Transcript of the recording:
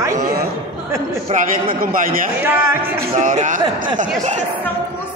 Prawie jak na kombajnie. Tak. Dobra. Jeszcze są.